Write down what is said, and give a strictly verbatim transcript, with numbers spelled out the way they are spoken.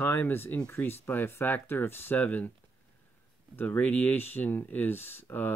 Time is increased by a factor of seven, the radiation is uh,